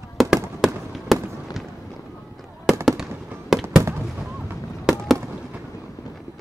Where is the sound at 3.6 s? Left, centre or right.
Right.